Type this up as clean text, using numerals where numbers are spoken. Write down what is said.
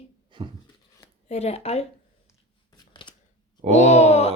Real. O,